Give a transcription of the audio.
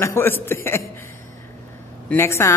I was 10. Next time.